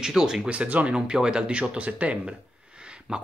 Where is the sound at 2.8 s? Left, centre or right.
Right.